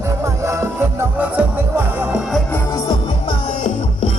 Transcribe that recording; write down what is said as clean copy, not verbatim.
ได้ไหมเห็นน้องแล้วทนไม่ไหวให้พี่ไปส่งได้ไหม